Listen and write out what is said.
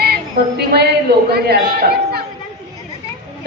भक्तिमय लोक हे असतात.